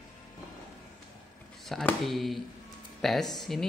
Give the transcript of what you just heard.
Saat dites ini